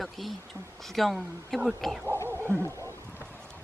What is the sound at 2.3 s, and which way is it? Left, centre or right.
Dog, right.